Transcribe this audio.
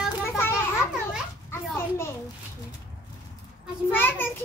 Começar a semente. Foi a gente.